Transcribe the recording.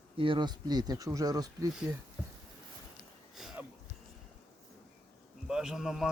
І розпліт. Якщо вже розпліт є, бажано.